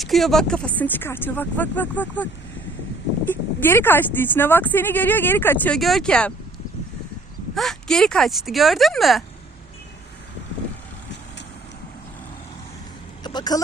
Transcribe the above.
Çıkıyor bak, kafasını çıkartıyor. Bak bak bak bak bak. Geri kaçtı içine bak, seni görüyor geri kaçıyor Görkem. Hah, geri kaçtı, gördün mü? Bakalım.